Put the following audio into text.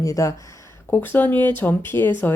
곡선 위의 점 P에서.